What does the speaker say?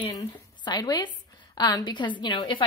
in sideways, because, you know, if